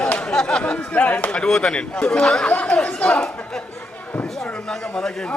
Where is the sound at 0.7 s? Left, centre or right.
Centre.